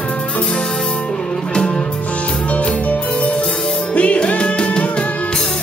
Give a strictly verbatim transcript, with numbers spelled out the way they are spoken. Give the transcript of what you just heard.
Yeah.